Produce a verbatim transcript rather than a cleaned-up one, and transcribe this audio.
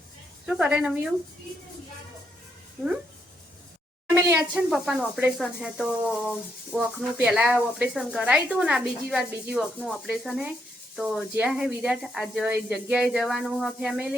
શું કરે નમિયું? હમ ફેમિલી, આજ છે ને પપ્પાનું ઓપરેશન હે, તો વોકનું પહેલા ઓપરેશન કરાવી હતું ને આ બીજી વાર બીજી વોકનું ઓપરેશન હે, તો જ્યાં હે વિરાટ, આજ એક જગ્યાએ જવાનું હ ફેમિલી.